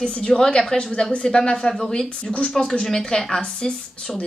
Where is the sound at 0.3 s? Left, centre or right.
Centre.